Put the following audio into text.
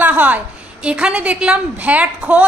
হয়। এখানে দেখলাম ভ্যাট খোদ।